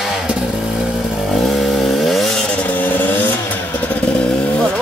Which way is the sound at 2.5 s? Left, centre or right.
Left.